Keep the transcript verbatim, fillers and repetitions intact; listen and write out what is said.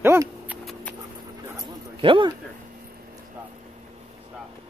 Come on. Come on. Stop. Stop.